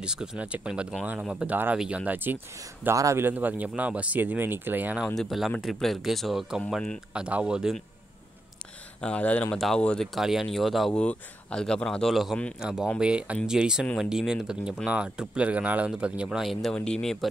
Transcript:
டிஸ்கிரிப்ஷனில் செக் பண்ணி பார்த்துக்கோங்க. நம்ம இப்போ தாராவிக்கு வந்தாச்சு. தாராவிலேருந்து பார்த்திங்க அப்படின்னா பஸ் எதுவுமே நிற்கல. ஏன்னா வந்து இப்போ எல்லாமே ட்ரிப்பில் இருக்குது. ஸோ கம்பன், தாவோது, அதாவது நம்ம தாவோது, காலியான், யோதாவு, அதுக்கப்புறம் அதோலோகம், பாம்பே 5 எடிஷன் வண்டியுமே வந்து பார்த்திங்க அப்படின்னா ட்ரிப்பில் இருக்கிறனால வந்து பார்த்திங்க அப்படின்னா எந்த வண்டியுமே இப்போ.